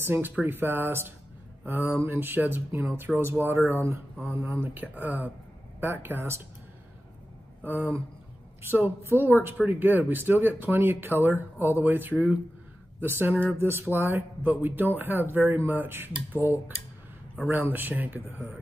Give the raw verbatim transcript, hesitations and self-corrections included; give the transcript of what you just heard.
Sinks pretty fast, um, and sheds, you know, throws water on, on, on the uh, back cast. Um, so full works pretty good. We still get plenty of color all the way through the center of this fly, but we don't have very much bulk around the shank of the hook.